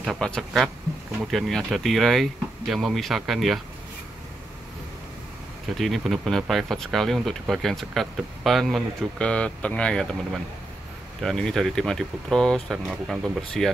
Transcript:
Dapat sekat, kemudian ini ada tirai yang memisahkan ya. Jadi ini benar-benar private sekali untuk di bagian sekat depan menuju ke tengah ya teman-teman. Dan ini dari tim Adiputro sedang melakukan pembersihan.